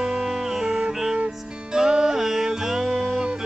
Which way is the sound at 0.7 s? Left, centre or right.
Right.